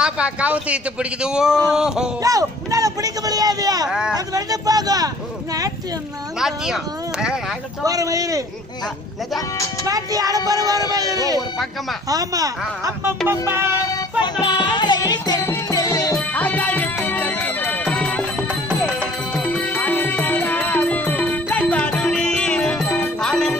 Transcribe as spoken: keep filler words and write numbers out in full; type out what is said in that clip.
பாப்பா கவுத்து இழுத்து பிடிக்குது. ஓ, உன்னால பிடிக்க முடியாது. அது ரெண்டு பாகம் நாட்டியம். நாட்டியம். போற மயிறு. நாட்டியம் ஆட போற போற மயிறு ஒரு பக்கமா. ஆமா. அம்மம்மா. பொன்னாடை தென்னில் ஆகாய. ஆனந்த.